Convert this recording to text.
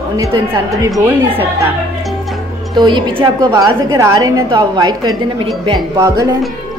उन्हें तो इंसान कभी बोल नहीं सकता। तो ये पीछे आपको आवाज़ अगर आ रही है ना तो आप अवॉइड कर देना, मेरी बहन पागल है।